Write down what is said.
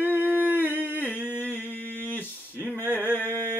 しめ。